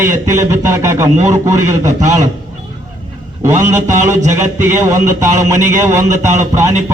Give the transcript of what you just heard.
ಎತ್ತಿಲೆ ಬಿತ್ತರ ಕಾಕ. ಮೂರು ಕೂರಿಗಿರ್ತ ತಾಳು. ಒಂದು ತಾಳು ಜಗತ್ತಿಗೆ, ಒಂದು ತಾಳು ಮನಿಗೆ, ಒಂದು ತಾಳು ಪ್ರಾಣಿ.